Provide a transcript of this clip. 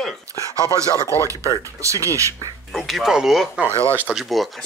Rapaziada, cola aqui perto. É o seguinte, o Gui falou... Não, relaxa, tá de boa.